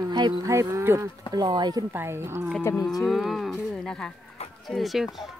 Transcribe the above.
ให้จุดลอยขึ้นไป ก็จะมีชื่อนะคะ มีชื่อ